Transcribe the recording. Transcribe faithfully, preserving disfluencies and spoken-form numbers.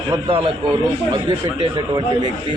అబద్ధాల కోరు, మభ్యపెట్టేటటువంటి వ్యక్తి.